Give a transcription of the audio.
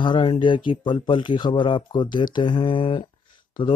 सहारा India की पल पल की खबर आपको देते हैं। तो।